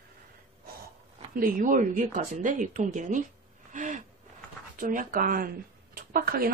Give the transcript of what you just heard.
근데 6월 6일까지인데? 유통기한이? 좀 약간 촉박하긴.